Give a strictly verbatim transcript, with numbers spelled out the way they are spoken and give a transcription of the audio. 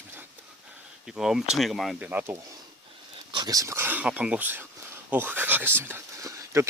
이거 엄청 이거 많은데 놔두고 가겠습니다. 아, 방법 없어요. 어, 가겠습니다. 이렇게.